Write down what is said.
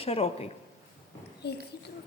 Широкий. Який?